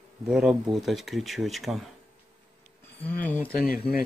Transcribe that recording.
доработать крючочком. Ну вот они в.